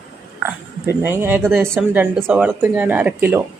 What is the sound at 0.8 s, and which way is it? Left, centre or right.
Speech, centre.